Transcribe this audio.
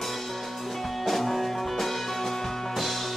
(no speech)